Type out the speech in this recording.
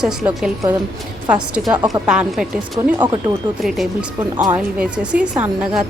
ప్రాసెస్లోకి వెళ్ళిపోదాం. ఫస్ట్గా ఒక ప్యాన్ పెట్టేసుకొని ఒక 2 to 3 table spoon oil వేసేసి సన్నగా